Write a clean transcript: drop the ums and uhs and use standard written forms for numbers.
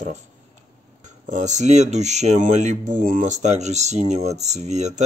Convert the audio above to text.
Следующая Малибу у нас также синего цвета.